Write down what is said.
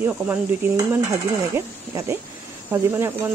অকণমান 2-3 মিনিটমান ভাজিম এনেকৈ। ইয়াতে ভাজি মানে অকণমান।